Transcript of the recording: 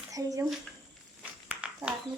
થઈ જાઉં તો આટલું.